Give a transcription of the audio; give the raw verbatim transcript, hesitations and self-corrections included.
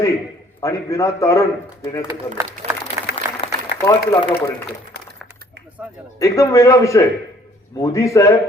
आणि बिना तारण देण्याचं ठरलं पाच लाखापर्यंत. एकदम वेगळा विषय. मोदी साहेब.